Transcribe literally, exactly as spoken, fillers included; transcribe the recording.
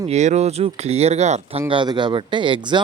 ఏ రోజు క్లియర్గా అర్థం కాదు కాబట్టి ఎగ్జామ్.